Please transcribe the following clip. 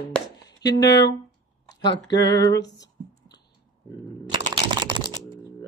You know how girls.